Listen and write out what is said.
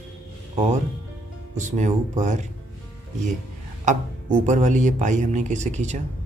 और उसमें ऊपर ये। अब ऊपर वाली ये पाई हमने कैसे खींचा?